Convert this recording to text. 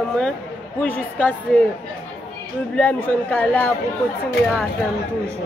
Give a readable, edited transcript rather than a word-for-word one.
Mwen pou jiskaske lè m jwenn kay la pou kontinye avè m toujou.